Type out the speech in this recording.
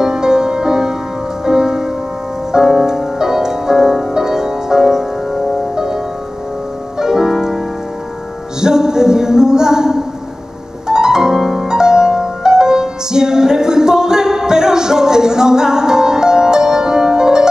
Yo te di un hogar, siempre fui pobre, pero yo te di un hogar.